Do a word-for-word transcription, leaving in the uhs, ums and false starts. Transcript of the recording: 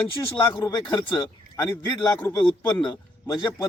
पंचवीस लाख रुपये खर्च आणि दीड लाख रुपये उत्पन्न म्हणजे.